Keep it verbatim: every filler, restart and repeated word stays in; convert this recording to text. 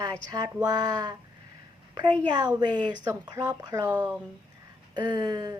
ชาติว่า พระยาเวห์ทรงครอบครอง เออ